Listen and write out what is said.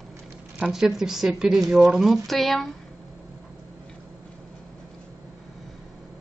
Конфетки все перевернутые.